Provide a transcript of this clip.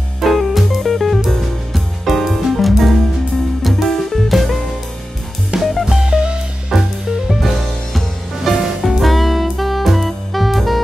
(no speech)